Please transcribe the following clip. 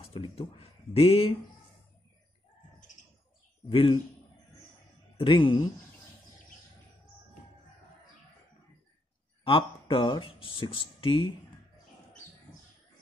तो लिख दो, they will ring after 60।